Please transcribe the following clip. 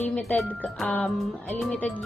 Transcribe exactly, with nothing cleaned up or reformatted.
Limited, um, limited.